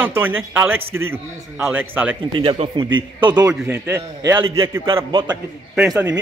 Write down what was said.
Antônio, né? Alex que digo. Isso. Alex, entendi, eu confundi. Tô doido, gente. É a alegria que o cara bota aqui, pensa em mim.